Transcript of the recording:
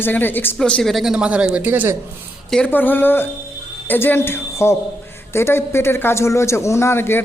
সেখানে এক্সপ্লোসিভ, এটা কিন্তু মাথায় রাখবে, ঠিক আছে। এরপর হলো এজেন্ট হপ। তো এটাই পেটের কাজ হলো যে ওনার গেটস।